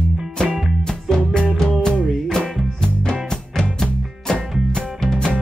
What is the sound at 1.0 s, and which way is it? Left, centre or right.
Music, centre.